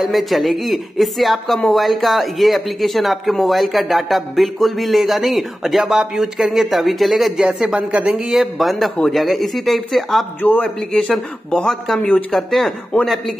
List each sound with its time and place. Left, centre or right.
0.0 s speech: centre
7.4 s a man's voice: right
8.5 s speech: centre
10.6 s speech: centre
12.9 s a man's voice: left